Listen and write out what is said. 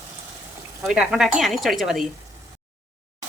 હવે ઢાંકણ ઢાંકી આને ચડી જવા દઈએ.